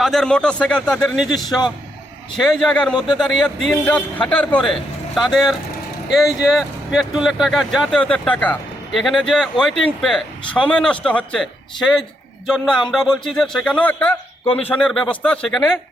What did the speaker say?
তাদের মোটরসাইকেল তাদের নিজস্ব, সেই জায়গার মধ্যে দাঁড়িয়ে দিন রাত খাটার পরে তাদের এই যে পেট্রোলের টাকা, যাতায়াতের টাকা, এখানে যে ওয়েটিং পে, সময় নষ্ট হচ্ছে, সেই জন্য আমরা বলছি যে সেখানেও একটা কমিশনের ব্যবস্থা সেখানে।